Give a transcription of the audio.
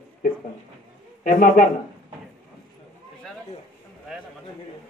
తీసుకోండి. ఎం అపర్ణ.